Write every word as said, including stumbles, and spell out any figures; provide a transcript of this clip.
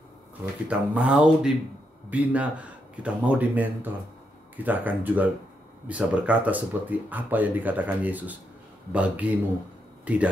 Kalau kita mau dibina, kita mau dimentor, kita akan juga bisa berkata seperti apa yang dikatakan Yesus, bagimu tidak.